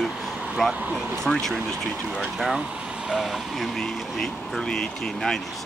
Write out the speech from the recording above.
Brought the furniture industry to our town in the early 1890s.